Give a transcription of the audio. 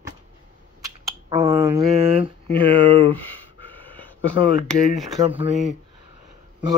And then you have, that's another Gage company. This is